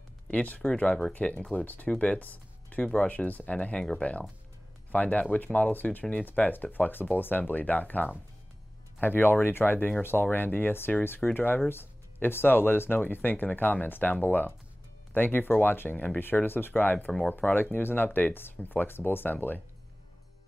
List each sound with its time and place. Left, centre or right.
0.3 s speech: left